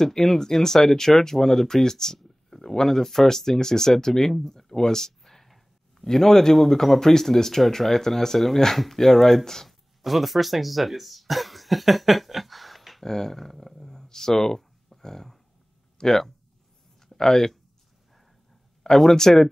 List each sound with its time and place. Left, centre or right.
0.0 s speech: centre
2.1 s a sound: centre
2.7 s speech: centre
9.7 s throat clearing: centre
13.0 s speech: centre
18.8 s speech: centre